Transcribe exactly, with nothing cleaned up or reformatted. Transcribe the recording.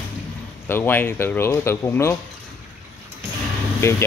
Tự quay, tự rửa, tự phun nước. Điều chỉnh.